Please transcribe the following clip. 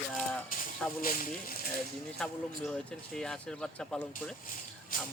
স্বাবলম্বী, যিনি স্বাবলম্বী হয়েছেন সেই হাঁসের বাচ্চা পালন করে।